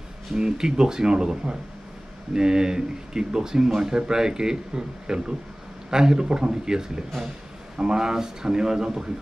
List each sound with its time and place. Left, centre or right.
0.4 s speech: centre